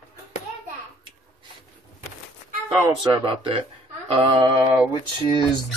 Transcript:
Oh, I'm sorry about that. Which is